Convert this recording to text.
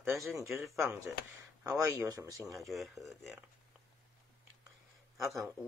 但是你就是放着，它万一有什么事情，它就会合这样。它可能。